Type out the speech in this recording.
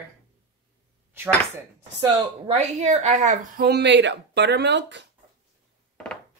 Dressing. So right here I have homemade buttermilk.